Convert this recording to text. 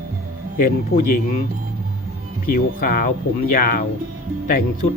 เห็นผู้หญิง ผิวขาวผมยาว แต่งชุด